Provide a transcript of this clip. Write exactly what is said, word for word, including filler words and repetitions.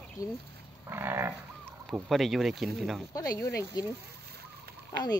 กิน ปลูกพอได้อยู่ได้กินพี่น้อง ก็ได้อยู่ได้กิน บางนี่